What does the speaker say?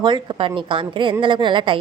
Hold பண்ணி காமிக்கிறேன். எந்த அளவுக்கு நல்லா.